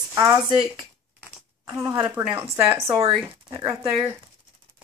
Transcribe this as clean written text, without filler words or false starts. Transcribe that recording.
Isaac, I don't know how to pronounce that, sorry. That right there.